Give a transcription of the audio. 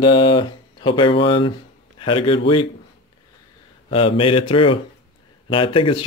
Hope everyone had a good week. Made it through. And I think it's